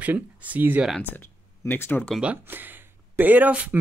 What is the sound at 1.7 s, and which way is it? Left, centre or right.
Speech, left.